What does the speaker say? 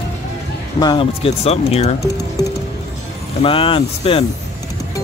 Come on, let's get something here. Come on, spin.